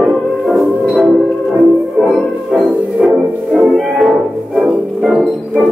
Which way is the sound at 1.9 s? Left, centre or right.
Centre.